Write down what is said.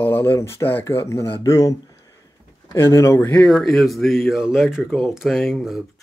I let them stack up and then I do them. And then over here is the electrical thing, the